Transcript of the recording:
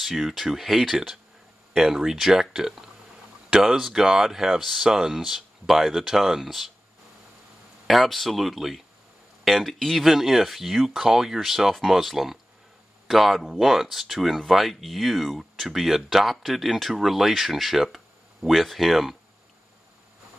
You to hate it and reject it. Does God have sons by the tons? Absolutely. And even if you call yourself Muslim, God wants to invite you to be adopted into relationship with Him.